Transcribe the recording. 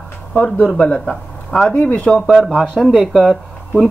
और दुर्बलता आदि विषयों पर भाषण देकर।